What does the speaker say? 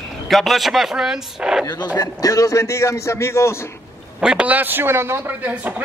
God bless you, my friends. Dios los bendiga, mis amigos. We bless you in el nombre de Jesucristo.